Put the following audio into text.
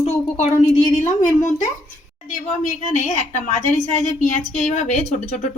দুটো উপকরণই দিয়ে দিলাম এর মধ্যে। দেবো আমি এখানে একটা মাঝারি সাইজের পেঁয়াজকে এইভাবে ছোট ছোট।